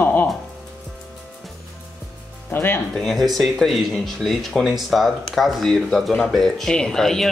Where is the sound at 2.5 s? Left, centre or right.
Left.